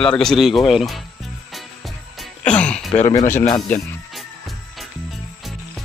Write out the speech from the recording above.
Larga si Rico, ayan o. Pero meron siyang lahat dyan.